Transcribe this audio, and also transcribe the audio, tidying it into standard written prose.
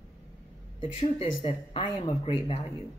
The truth is that I am of great value.